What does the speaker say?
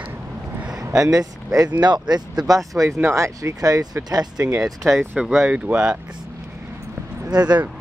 And this is not, the busway's not actually closed for testing it, it's closed for roadworks. There's a